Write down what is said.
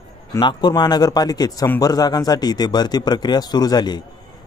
नागपूर महानगरपालिकेत 100 जागांसाठी इथे भरती प्रक्रिया सुरू झाली आहे.